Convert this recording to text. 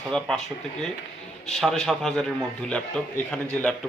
5,500 থেকে 7,500-এর মধ্যে ল্যাপটপ। এখানে যে ল্যাপটপ।